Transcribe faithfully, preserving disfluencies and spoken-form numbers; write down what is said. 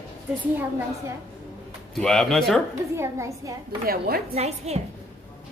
Does he have nice hair? Do I have nice hair? Does he have nice hair? Does he have what? Nice hair.